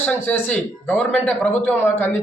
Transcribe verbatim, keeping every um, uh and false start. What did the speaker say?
చేసి గవర్నమెంటే, ప్రభుత్వం మాకు అంది.